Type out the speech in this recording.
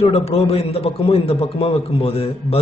ப்ரோபை இந்த பக்கமும் இந்த பக்கமும் வைக்கும்போது.